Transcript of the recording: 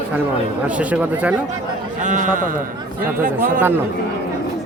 52.5। আর শেষে কত চাইলো? 7,000। 7,000, 57।